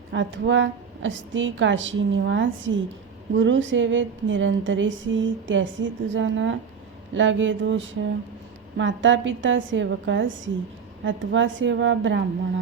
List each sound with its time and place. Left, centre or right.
0.1 s a woman's voice: right